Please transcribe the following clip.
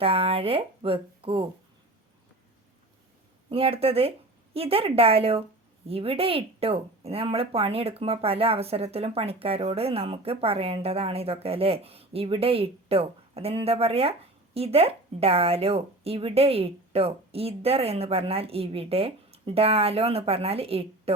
താഴെ വെക്കൂ. ഇനി അടുത്തത് ഇധർ ഡാലോ, ഇവിടെ ഇട്ടോ. ഇത് നമ്മൾ പണിയെടുക്കുമ്പോൾ പല അവസരത്തിലും പണിക്കാരോട് നമുക്ക് പറയേണ്ടതാണ് ഇതൊക്കെ അല്ലേ. ഇവിടെ ഇട്ടോ, അതിനെന്താ പറയുക? ഇധർ ഡാലോ, ഇവിടെ ഇട്ടോ. ഇധർ എന്ന് പറഞ്ഞാൽ ഇവിടെ, ഡാലോ എന്ന് പറഞ്ഞാൽ ഇട്ടോ.